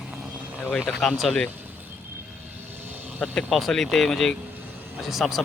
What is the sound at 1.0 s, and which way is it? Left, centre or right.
Speech, centre.